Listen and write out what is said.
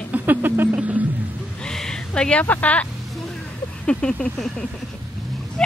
Lagi apa, Kak?